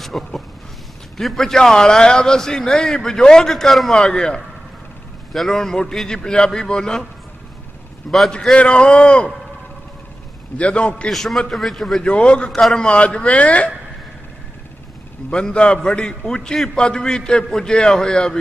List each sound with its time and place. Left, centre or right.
0.0 s a sound: centre
1.1 s a man's voice: centre
8.3 s a man's voice: centre
10.6 s a man's voice: centre
11.1 s a man's voice: centre
12.0 s a man's voice: centre
15.2 s a man's voice: centre